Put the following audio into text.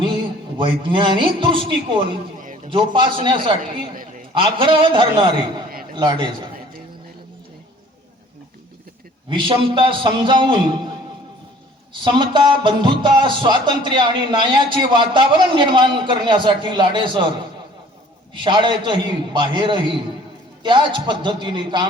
वैज्ञानिक दृष्टिकोन जोपासण्यासाठी आग्रह धरणारे लाडे सर. विषमता समजावून समता, बंधुता, स्वातंत्र्य आणि न्यायाचे वातावरण निर्माण करण्यासाठी लाडे सर शाळेतही बाहेरही त्याच पद्धतीने काम.